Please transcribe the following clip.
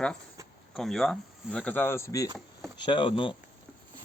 Craft.com.ua заказали собі ще одну.